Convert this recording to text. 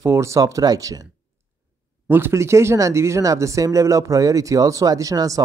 For subtraction. Multiplication and division have the same level of priority. Also, addition and